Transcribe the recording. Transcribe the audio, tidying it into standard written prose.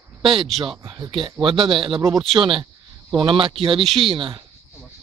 Peggio, perché guardate la proporzione con una macchina vicina.